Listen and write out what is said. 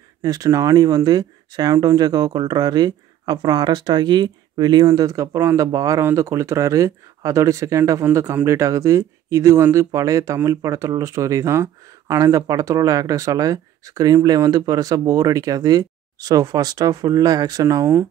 Next நானி வந்து சாம் Tom ஜேக்கோவை கொல்றாரு. அப்புறம் arrest ஆகி வெளியே வந்ததுக்கப்புறம் அந்த பாரை வந்து கொளுத்துறாரு. அதோட செகண்ட் ஹாஃப் வந்து கம்ப்ளீட் ஆகுது. இது வந்து பழைய தமிழ் படத்தில் உள்ள ஸ்டோரி தான். ஆனால் இந்த படத்தில் உள்ள ஆக்டர்ஸால் ஸ்க்ரீன் ப்ளே வந்து பெருசாக போர் அடிக்காது. So first half ஃபுல்லாக ஆக்ஷனாகவும்.